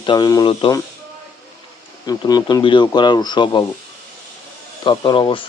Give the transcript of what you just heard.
তো আমি মূলত নতুন নতুন ভিডিও করার উৎসাহ পাবো। তো আপনারা অবশ্যই।